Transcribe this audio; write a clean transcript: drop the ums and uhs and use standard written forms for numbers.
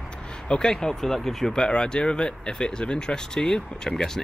Okay, hopefully that gives you a better idea of it. If it is of interest to you, which I'm guessing